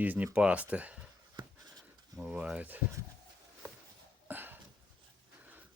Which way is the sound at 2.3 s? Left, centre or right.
Centre.